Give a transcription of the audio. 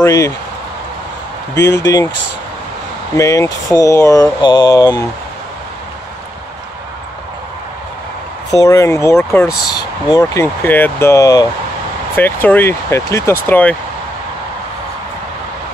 Buildings meant for foreign workers working at the factory at Litostroj.